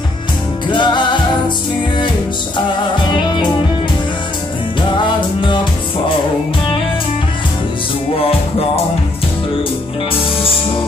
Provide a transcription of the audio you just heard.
Guides me as I go, and lighten up the fall as I walk on through the snow.